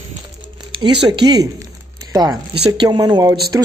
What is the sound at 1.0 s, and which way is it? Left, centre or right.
Speech, centre.